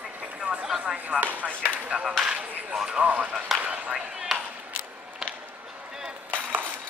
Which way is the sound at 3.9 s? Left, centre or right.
Centre.